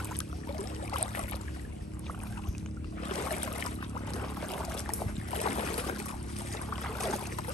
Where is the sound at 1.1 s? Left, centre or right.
Centre.